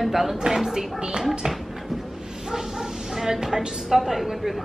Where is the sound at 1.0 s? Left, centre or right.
Right.